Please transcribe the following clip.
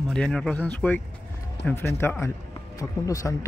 Mariano Rosenzweig enfrenta al Facundo Santos.